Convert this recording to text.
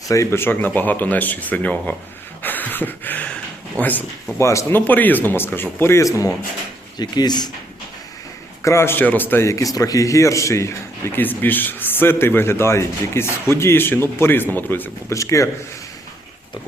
Цей бичок набагато нижчий за нього. Ось, побачите, ну по-різному скажу, по-різному. Якийсь краще росте, якийсь трохи гірший, якийсь більш ситий виглядає, якийсь худіший, ну по-різному, друзі. Бо бички.